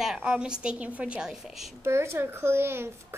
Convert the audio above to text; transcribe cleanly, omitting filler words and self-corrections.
That are mistaken for jellyfish. Birds are coated in